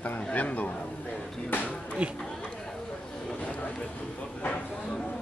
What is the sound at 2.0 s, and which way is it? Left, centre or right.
Speech, right.